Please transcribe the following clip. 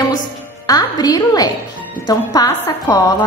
Vamos abrir o leque. Então, passa a cola.